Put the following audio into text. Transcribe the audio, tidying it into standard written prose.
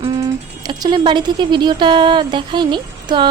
Actually বাড়ি থেকে ভিডিওটা দেখাইনি, তো।